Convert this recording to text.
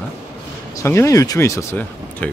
작년에 요쯤에 있었어요. 저희.